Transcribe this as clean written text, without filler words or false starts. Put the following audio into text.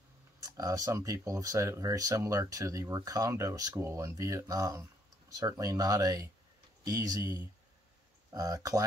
Some people have said it was very similar to the Recondo School in Vietnam. Certainly not a easy class.